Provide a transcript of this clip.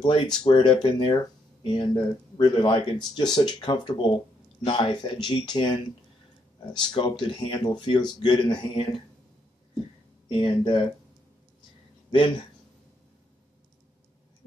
Blade squared up in there, and really like it. It's just such a comfortable knife. That G10 sculpted handle feels good in the hand. And then